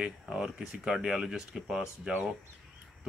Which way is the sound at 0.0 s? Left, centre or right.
Centre.